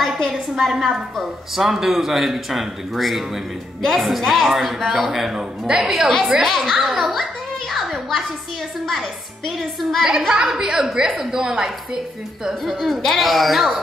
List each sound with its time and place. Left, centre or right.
0.2 s a woman's voice: centre
5.3 s a woman's voice: centre
5.9 s speech: centre
7.7 s a sound: centre
9.6 s speech: centre
10.1 s a woman's voice: centre
12.6 s speech: centre